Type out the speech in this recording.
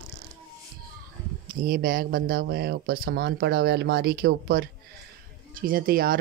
ये बैग बंधा हुआ है, ऊपर सामान पड़ा हुआ है, अलमारी के ऊपर चीज़ें तैयार।